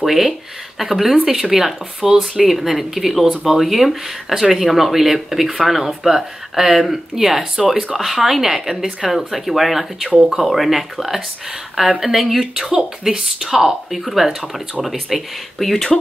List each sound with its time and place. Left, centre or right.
0.0 s speech: centre
2.3 s speech: centre
12.5 s speech: right
13.0 s speech: centre
15.6 s speech: centre